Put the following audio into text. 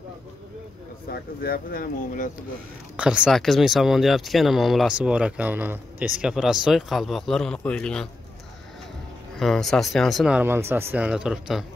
48 deyapmiz, yana muomalasi bor. 48 ming somon deyapti ekan, muomalasi bor ekan uni. Teska prostoy, qalpoqlar uni qo'yilgan. Sostoyansi normal sostoyanda turibdi.